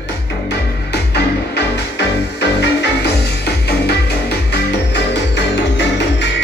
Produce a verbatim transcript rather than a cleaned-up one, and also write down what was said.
(no speech)